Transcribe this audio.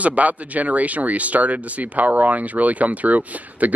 About the generation where you started to see power awnings really come through. The